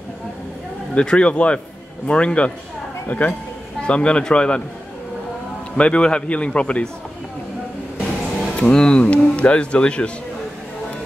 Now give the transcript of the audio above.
The tree of life, moringa. Okay, so I'm gonna try that. Maybe it will have healing properties. That is delicious.